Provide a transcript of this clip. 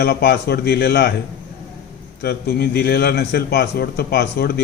याला पासवर्ड दिलेला आहे, तर तुम्ही दिलेला नसेल पासवर्ड तर पासवर्ड.